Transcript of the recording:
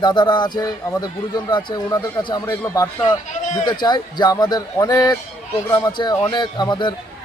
দাদারা আছে, আমাদের গুরুজনরা আছে, ওনাদের কাছে আমরা এগুলো বার্তা দিতে চাই যে আমাদের অনেক প্রোগ্রাম আছে, অনেক আমাদের।